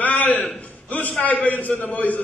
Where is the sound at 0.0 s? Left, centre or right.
Left.